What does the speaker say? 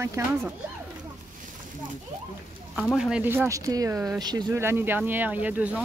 Alors moi j'en ai déjà acheté chez eux l'année dernière, il y a 2 ans.